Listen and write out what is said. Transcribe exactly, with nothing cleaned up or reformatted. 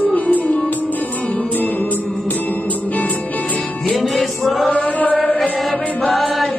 In this world where everybody